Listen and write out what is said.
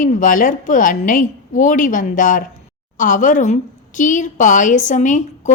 வளர்ப்பு அன்னை ஓடி வந்தார். அவரும் கீர் பாயசமே.